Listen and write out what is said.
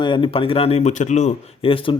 అన్ని పనికిరాని ముచ్చట్లు వేస్తుంటే.